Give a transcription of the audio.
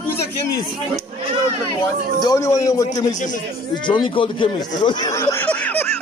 Who's a chemist? The only one who knows what chemist is Johnny called the chemist.